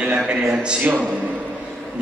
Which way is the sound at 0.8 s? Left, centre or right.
Right.